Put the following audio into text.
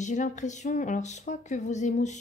J'ai l'impression, alors soit que vos émotions